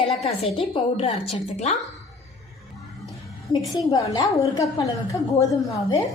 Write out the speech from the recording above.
ஏலக்காய் சேர்த்து பவுட்ரு அரைச்சி எடுத்துக்கலாம். மிக்சிங் பவுலில் 1 கப் அளவுக்கு கோதுமை மாவு,